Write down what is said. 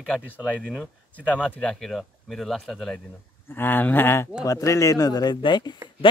काटी सलाइदिनु, चितामाथि राखेर मेरो लासलाई जलाइदिनु। आमा, खत्रै लेख्नु हुँदो रहेछ दाइ।